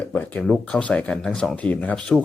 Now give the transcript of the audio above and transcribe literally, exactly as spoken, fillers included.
เปิดเกมลุกเข้าใส่กันทั้ง สอง ทีมนะครับสู้